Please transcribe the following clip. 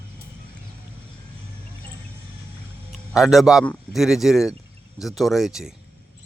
આ ડબ્બા ધીરે ધીરે જતો રહે છે.